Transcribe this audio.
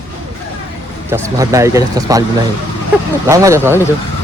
ચશ્મા જ ના આવી ગયા, ચશ્મા જ નહીં. લાવમાં ચશ્મા લીધું.